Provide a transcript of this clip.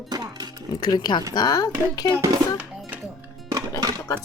그렇게 할까? 그렇게 해보자. 그래, 똑같이.